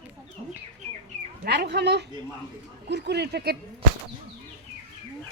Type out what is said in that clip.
লাড়ু খামো, কুরকুরির প্যাকেট।